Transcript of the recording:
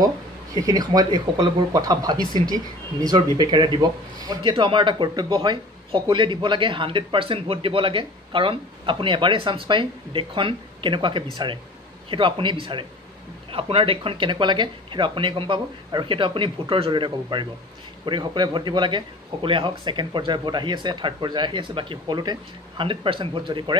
সেইখিনি সময়ত এই সকলোবোৰ কথা ভাবি চিন্তি নিজৰ বিবেকেৰে দিব। ভোট দিয়াটো আমাৰ এটা কৰ্তব্য হয়, সকলোৱে দিব লাগে, 100% ভোট দিব লাগে। কাৰণ আপুনি এবাৰেই চান্স পায়, দেশখন কেনেকুৱাকৈ বিচাৰে সেইটো আপুনি বিচাৰে, আপোনাৰ দেশখন কেনেকুৱা লাগে সেইটো আপুনিয়ে গম পাব আৰু সেইটো আপুনি ভোটৰ জৰিয়তে ক'ব পাৰিব। গতিকে সকলোৱে ভোট দিব লাগে, সকলোৱে আহক। ছেকেণ্ড পৰ্যায়ৰ ভোট আহি আছে, থাৰ্ড পৰ্যায় আহি আছে, বাকী সকলোতে 100% ভোট যদি কৰে।